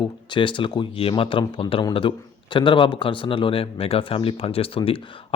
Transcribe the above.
చేష్టలకు ఏమాత్రం పొంతన ఉండదు. చంద్రబాబు కనుసన్నల్లోనే మెగా ఫ్యామిలీ పనిచేస్తుంది.